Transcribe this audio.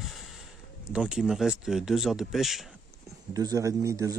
Donc il me reste 2 heures de pêche, 2h30, 2